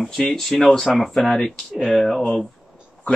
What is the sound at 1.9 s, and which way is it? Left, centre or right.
Speech, centre.